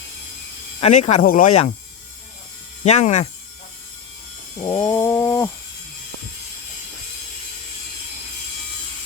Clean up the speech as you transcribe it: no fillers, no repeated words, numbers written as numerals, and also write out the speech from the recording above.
อันนี้ขาด600ยัง ยังนะ โอ้